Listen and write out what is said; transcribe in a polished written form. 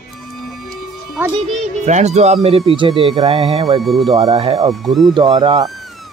Friends, जो आप मेरे पीछे देख रहे हैं वह गुरुद्वारा है और गुरुद्वारा।